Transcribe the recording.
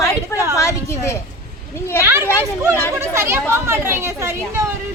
படிப்புல பாதிக்குது. நீங்க யாருமே ஸ்கூல்ல கூட சரியா போக மாட்டாங்க சார். இந்த ஒரு.